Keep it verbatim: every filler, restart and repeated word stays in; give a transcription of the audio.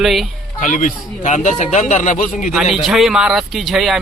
खाली बीस थांब, सकदान धरणा बसून घेऊ. आणि जय महाराज की जय.